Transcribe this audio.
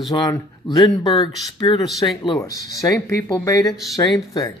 Is on Lindbergh Spirit of St. Louis. Same people made it, same thing.